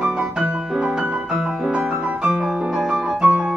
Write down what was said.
(no speech)